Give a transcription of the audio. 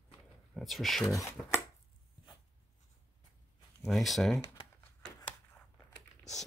That's for sure. Nice, eh?